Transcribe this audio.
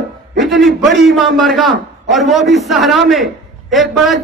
इतनी बड़ी इमाम बारगाह और वो भी सहरा में एक बड़ा।